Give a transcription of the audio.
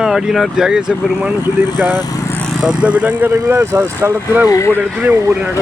ஆடினார் தியாகேச பெருமான்னு சொல்லியிருக்கா. சப்த விடங்களில் ஸ்தலத்தில் ஒவ்வொரு இடத்துலையும் ஒவ்வொரு.